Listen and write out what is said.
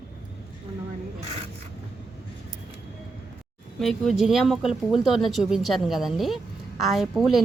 ఉండవని. మీకు జినియా మొక్కలు పువ్వులతో చూపించాను కదండి. ఆ పువ్వులు.